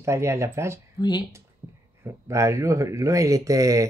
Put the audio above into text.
Pas allé à la plage. Oui. Bah, l'eau, elle était.